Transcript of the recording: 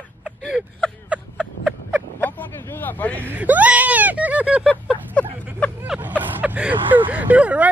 Don't fucking do that, buddy. You went right.